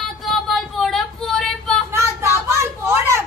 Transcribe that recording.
தபால் போட போறேன்ப்பா. நான் தபால் போட.